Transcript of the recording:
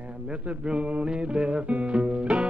And Mr. Bruni Best.